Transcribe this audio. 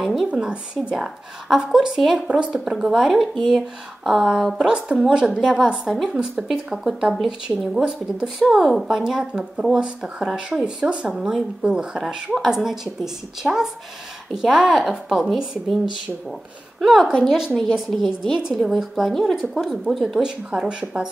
Они в нас сидят. А в курсе я их просто проговорю, и просто может для вас самих наступить какое-то облегчение. Господи, да все понятно, просто, хорошо, и все со мной было хорошо, а значит и сейчас я вполне себе ничего. Ну, а, конечно, если есть дети или вы их планируете, курс будет очень хороший.